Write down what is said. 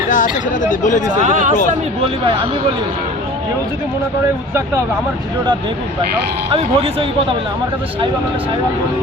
যেটা আছে সেটাতে বলে দিছে যেটা ক্রস। আমি বলি ভাই, আমি বলি কেউ যদি মনে করে উদ্যোক্তা হবে আমার ভিডিওটা দেখুক ভাই, কারণ আমি ভোগী চগি কথা বলি না। আমার কাছে সাইবাল হলে সাইবাল বলি।